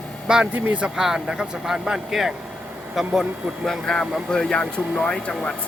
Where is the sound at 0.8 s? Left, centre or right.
Centre.